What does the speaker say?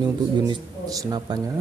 Ini untuk unit senapannya.